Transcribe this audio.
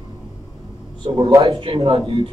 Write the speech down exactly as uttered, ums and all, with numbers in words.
So we're live streaming on YouTube.